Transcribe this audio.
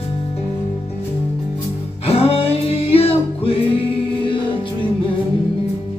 I away dreaming.